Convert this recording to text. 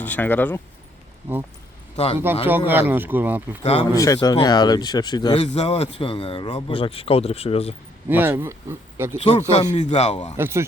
Dzisiaj na garażu? Tak, No tam trzeba ogarnąć, kurwa, najpierw. Kurwa. Tam jest Dzisiaj to nie, ale spokój. dzisiaj przyjdę. Jest załatwione, Robert. Może jakieś kołdry przywiozę. Nie, jak coś, Córka mi dała. Jak coś.